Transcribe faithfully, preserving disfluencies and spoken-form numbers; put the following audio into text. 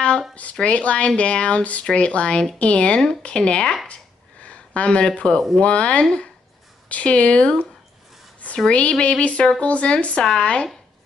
Out, straight line down, straight line in, connect. I'm gonna put one, two, three baby circles inside.